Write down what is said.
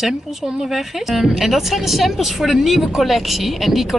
Samples onderweg is. En dat zijn de samples voor de nieuwe collectie. En die